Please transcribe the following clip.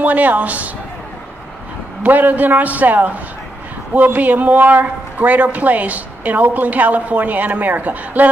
Else better than ourselves, we'll be a more greater place in Oakland, California, and America. Let